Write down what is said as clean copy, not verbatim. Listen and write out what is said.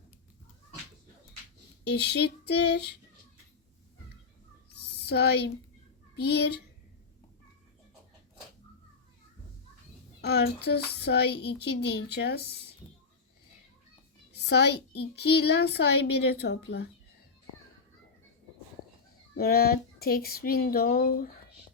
Eşittir say 1 artı say 2 diyeceğiz. Say 2 ile say 1'i topla. Buraya text window.